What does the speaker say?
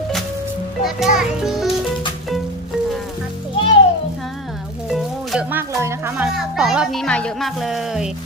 แล้วก็อันนี้ ค่ะโอ้โห เยอะมากเลยนะคะ มาของรอบนี้มาเยอะมากเลย